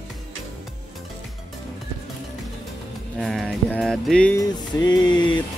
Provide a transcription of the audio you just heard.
Nah, jadi si